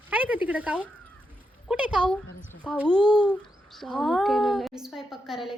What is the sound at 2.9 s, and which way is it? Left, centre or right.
Speech, centre.